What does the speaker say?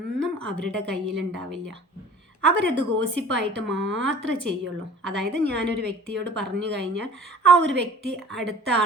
ഒന്നും അവരുടെ കയ്യിലുണ്ടാവില്ല. അവരത് ഗോസിപ്പായിട്ട് മാത്രമേ ചെയ്യുള്ളൂ. അതായത് ഞാനൊരു വ്യക്തിയോട് പറഞ്ഞു കഴിഞ്ഞാൽ ആ ഒരു വ്യക്തി അടുത്ത